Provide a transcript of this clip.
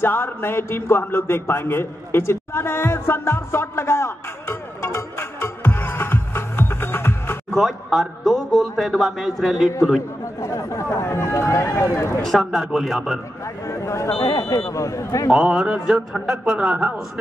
चार नए टीम को हम लोग देख पाएंगे। इसी ने शानदार शॉट लगाया और 2 गोल ते मैच रे लीड तुलुई। शानदार गोल यहाँ पर, और जो ठंडक पड़ रहा था उसमें।